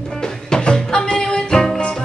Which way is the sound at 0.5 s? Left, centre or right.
Left.